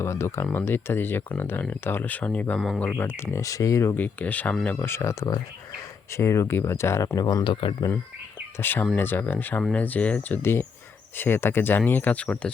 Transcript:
বা দোকান বন্ধ ইত্যাদি যে কোনো ধরনের, তাহলে শনি বা মঙ্গলবার দিনে সেই রোগীকে সামনে বসে অথবা সেই রোগী বা যার আপনি বন্ধ কাটবেন তার সামনে যাবেন। সামনে যেয়ে যদি সে তাকে জানিয়ে কাজ করতে।